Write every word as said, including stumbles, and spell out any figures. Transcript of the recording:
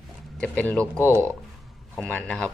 จะเป็นโลโก้ของมันนะครับ